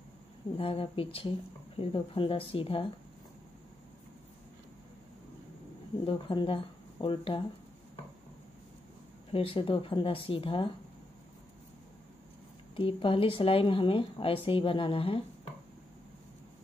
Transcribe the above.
धागा पीछे, फिर दो फंदा सीधा, दो फंदा उल्टा, फिर से दो फंदा सीधा। तो पहली सिलाई में हमें ऐसे ही बनाना है।